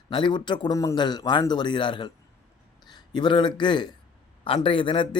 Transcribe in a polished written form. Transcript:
நலிவுற்ற குடும்பங்கள் வாழ்ந்து வருகிறார்கள். இவர்களுக்கு அன்றைய தினத்தில்.